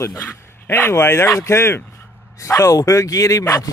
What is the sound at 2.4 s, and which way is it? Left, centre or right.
Speech, left.